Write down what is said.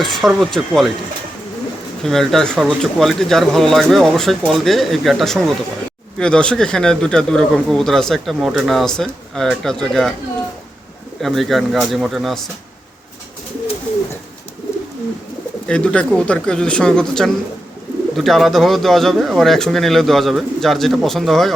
সর্বোচ্চ কোয়ালিটি, ফিমেলটার সর্বোচ্চ কোয়ালিটি। যার ভালো লাগবে অবশ্যই কল দিয়ে এই পেয়ারটা সংগ্রহ করে। প্রিয় দর্শক, এখানে দুটা দুই রকম কবুতর আছে, একটা মটেনা আছে আর একটা জায়গা আমেরিকান গাজি মটেনা আছে। এই দুটা কবুতর কেউ যদি সংগ্রহ করতে চান, দুটো আলাদাভাবে দেওয়া যাবে, আবার একসঙ্গে নিলেও দেওয়া যাবে, যার যেটা পছন্দ হয়।